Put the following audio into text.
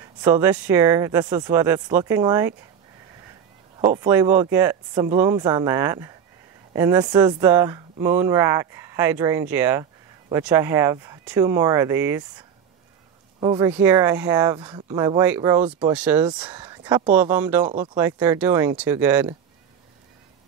So this year, this is what it's looking like. Hopefully we'll get some blooms on that. And this is the Moonrock Hydrangea, which I have two more of these. Over here I have my white rose bushes. A couple of them don't look like they're doing too good.